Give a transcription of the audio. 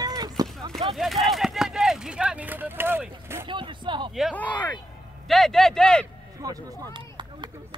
Yeah, dead, dead, dead, dead. You got me with the throwing. You killed yourself. Yep. Dead, dead, dead. Score, score, score.